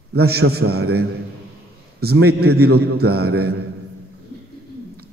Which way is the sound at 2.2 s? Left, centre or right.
Right.